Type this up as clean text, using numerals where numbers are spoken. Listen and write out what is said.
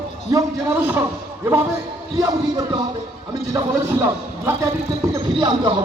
Young generation এভাবে ক্রিয়ামুখী করতে হবে। আমি যেটা বলেছিলাম, ড্রাগ অ্যাডিক্টেড থেকে ফিরিয়ে আনতে হবে।